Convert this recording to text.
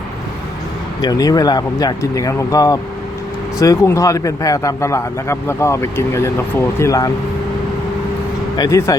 เดี๋ยวนี้เวลาผมอยากกินอย่างนั้นผมก็ ซื้อกุ้งทอดที่เป็นแพตามตลาดนะครับ แล้วก็เอาไปกินกับเย็นตาโฟที่ร้าน ไอ้ที่ใส่